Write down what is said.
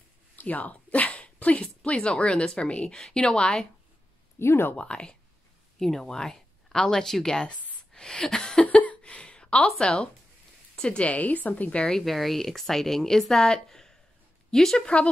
Y'all, please, please don't ruin this for me. You know why? You know why. You know why. I'll let you guess. Also, today, something very, very exciting is that you should probably